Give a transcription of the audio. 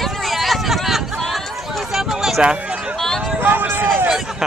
What's that?